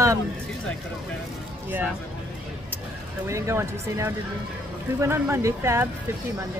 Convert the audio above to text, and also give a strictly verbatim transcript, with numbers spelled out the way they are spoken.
Um, Tuesday could have been. Yeah. So we didn't go on Tuesday now, did we? We went on Monday, Fab fifty Monday.